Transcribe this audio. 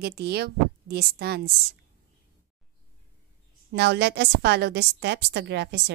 Negative distance. Now let us follow the steps to graph.